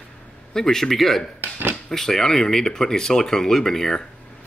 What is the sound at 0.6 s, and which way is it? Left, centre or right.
Speech, centre.